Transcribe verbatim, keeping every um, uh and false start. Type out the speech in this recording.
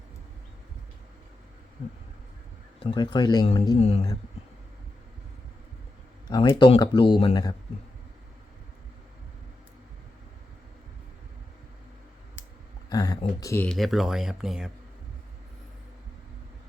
ต้องค่อยๆเล็งมันนิดนึงครับ เอาให้ตรงกับรูมันนะครับ อ่าโอเค เรียบร้อยครับนี่ครับ